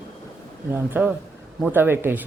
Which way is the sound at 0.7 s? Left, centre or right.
Centre.